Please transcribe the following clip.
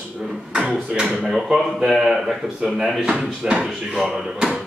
Jó szögekben megakad, de legtöbbször nem, és nincs lehetőség arra, hogy gyakorlatilag.